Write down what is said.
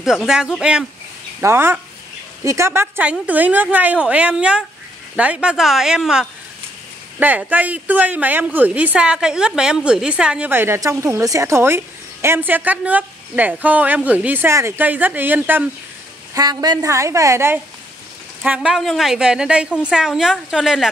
Tượng ra giúp em. Đó. Thì các bác tránh tưới nước ngay hộ em nhá. Đấy, bao giờ em mà để cây tươi mà em gửi đi xa, cây ướt mà em gửi đi xa như vậy là trong thùng nó sẽ thối. Em sẽ cắt nước để khô em gửi đi xa thì cây rất là yên tâm. Hàng bên Thái về đây, hàng bao nhiêu ngày về đến đây không sao nhá. Cho nên là.